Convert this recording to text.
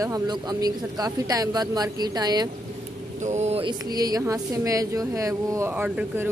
हम लोग अम्मी के साथ काफ़ी टाइम बाद मार्केट आए हैं, तो इसलिए यहाँ से मैं जो है वो ऑर्डर करूँ।